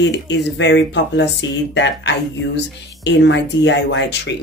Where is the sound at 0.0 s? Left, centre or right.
Left.